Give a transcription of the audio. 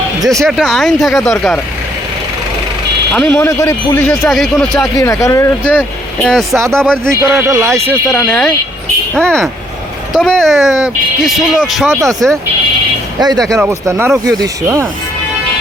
যে সে একটা আইন থাকা দরকার। আমি মনে করি পুলিশের চাকরি কোনো চাকরি না, কারণ এটা হচ্ছে চাঁদাবাজি করার একটা লাইসেন্স তারা নেয়। হ্যাঁ, তবে কিছু লোক সৎ আছে। এই দেখেন অবস্থা, নারকীয় দৃশ্য। হ্যাঁ।